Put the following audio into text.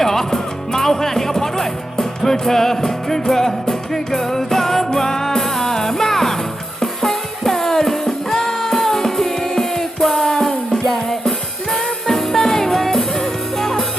เหรอเมาขนาดนี้ก็เพราะด้วยเพื่อเธอเพื่อเธอเพื่อเธอต้องว่า มา ให้เธอลืมโลกที่กว้างใหญ่ลืมมันไปไว้ทั้ง